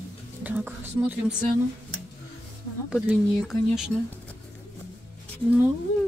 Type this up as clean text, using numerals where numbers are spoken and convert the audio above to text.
Так, смотрим цену. Она подлиннее, конечно. Ну,